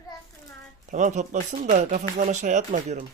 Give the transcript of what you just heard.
Tamam toplasın da kafasından aşağıya atma diyorum.